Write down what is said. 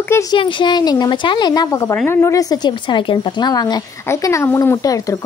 Kids junction. இன்றைக்கி நம்ம channel என்ன பார்க்க போகிறோம்னா, நூடுல்ஸ் வச்சு எப்படி சமைக்கிறதுன்னு பார்க்கலாம் வாங்க. அதுக்கு நாங்கள் 3 முட்டை எடுத்திருக்கோம்.